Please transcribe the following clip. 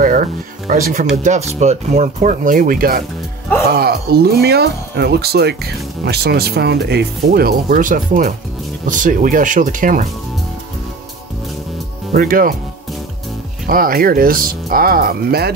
Rare, Rising from the Depths, but more importantly, we got Lumia, and it looks like my son has found a foil. Where's that foil? Let's see. We gotta show the camera. Where'd it go? Ah, here it is. Ah, Magic.